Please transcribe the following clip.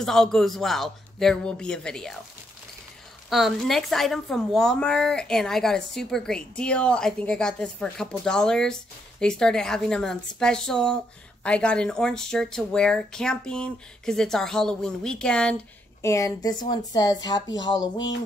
All goes well, there will be a video. Next item from Walmart, and I got a super great deal. I think I got this for a couple dollars. They started having them on special. I got an orange shirt to wear camping because it's our Halloween weekend. And this one says, Happy Halloween.